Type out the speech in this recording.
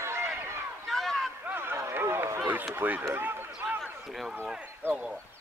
Koji su koji, dragi? Evo gola. Evo gola.